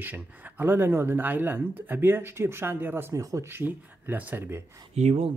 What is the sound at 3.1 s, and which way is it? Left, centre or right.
Speech, right.